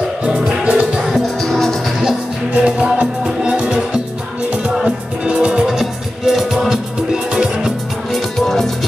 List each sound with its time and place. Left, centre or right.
0.2 s music: right
1.1 s music: centre
2.5 s music: right
5.7 s music: centre
8.1 s music: centre